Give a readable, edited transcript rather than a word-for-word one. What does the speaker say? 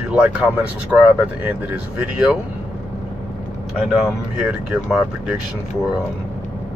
You like, comment, and subscribe at the end of this video. And I'm here to give my prediction for